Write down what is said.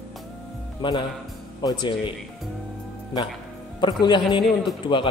Mana? OJW. Nah, perkuliahan ini untuk dua kali.